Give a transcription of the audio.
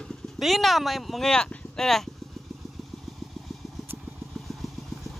Tí nào mọi người ạ. Đây này.